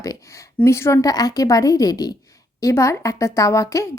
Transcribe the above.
মিশ্রণটা একেবারেই রেডি। এবার একটা তাওয়াকে